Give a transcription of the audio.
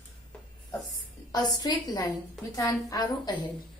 A straight line with an arrow ahead.